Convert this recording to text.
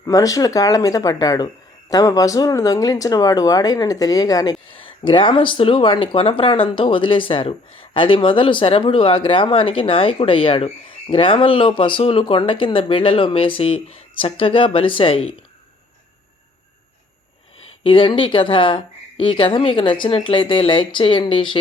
మనుషుల కాళ్ల మీద పడ్డాడు. తమ పశువులను దొంగిలించిన వాడు వాడేనని తెలియగానే గ్రామస్తులు వాణ్ణి కొన ప్రాణంతో వదిలేశారు. అది మొదలు శరభుడు ఆ గ్రామానికి నాయకుడయ్యాడు. గ్రామంలో పశువులు కొండ కింద బిళ్లలో మేసి చక్కగా బలిశాయి. ఇదండి కథ. ఈ కథ మీకు నచ్చినట్లయితే లైక్ చేయండి.